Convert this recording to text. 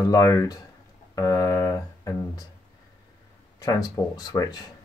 Load and transport switch.